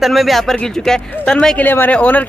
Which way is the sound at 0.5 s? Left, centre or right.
Centre.